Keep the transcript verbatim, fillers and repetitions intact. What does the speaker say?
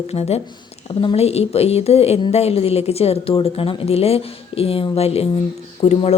കൊടുക്കുന്നത്. അപ്പോൾ നമ്മൾ ഈ ഇത് എന്തായാലും ഇതിലേക്ക് ചേർത്ത് കൊടുക്കണം. ഇതിൽ വലി കുരുമുളക്.